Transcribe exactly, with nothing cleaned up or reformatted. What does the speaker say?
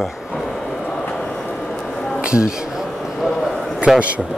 Qui cache.